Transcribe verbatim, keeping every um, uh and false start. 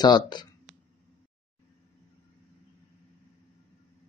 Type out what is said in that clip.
साथ।